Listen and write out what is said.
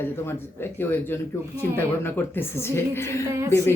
যে তোমার কেউ একজন একটু চিন্তা ভাবনা করতেছে যে খুবই চিন্তায় আছি। বেবি।